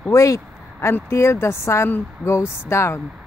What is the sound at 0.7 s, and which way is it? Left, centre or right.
Speech, left.